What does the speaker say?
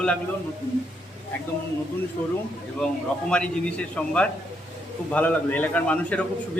লাগলো, নতুন, একদম নতুন শোরুম এবং রকমারি জিনিসের সম্ভার, খুব ভালো লাগলো। এলাকার মানুষেরও খুব সুবিধা।